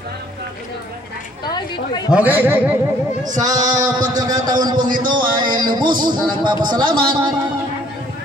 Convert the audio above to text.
Okay. Sa pagkakataon pong ito ay lubos na nagpapasalamat.